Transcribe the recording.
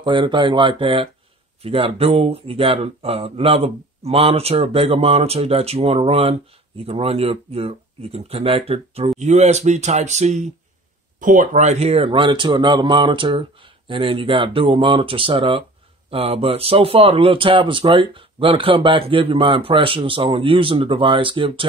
Or anything like that. If you got a dual, you got another monitor, a bigger monitor that you want to run, you can run you can connect it through USB Type-C port right here and run it to another monitor, and then you got a dual monitor set up. But so far, the little tablet's great. I'm going to come back and give you my impressions on using the device, tell